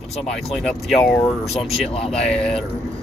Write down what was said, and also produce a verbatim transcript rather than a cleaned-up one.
Somebody clean up the yard or some shit like that, or